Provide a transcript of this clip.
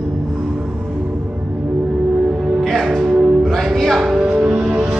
Gerd, right here.